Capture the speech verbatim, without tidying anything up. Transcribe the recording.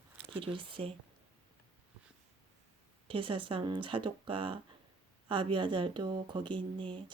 길일세. 제사장 사독과 아비아달도 거기 있네.